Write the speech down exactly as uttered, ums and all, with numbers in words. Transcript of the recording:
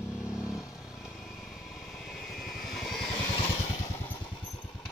(no speech)